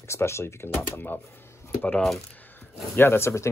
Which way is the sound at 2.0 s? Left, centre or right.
Centre.